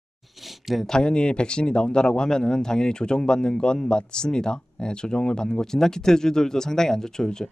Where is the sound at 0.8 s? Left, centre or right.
Centre.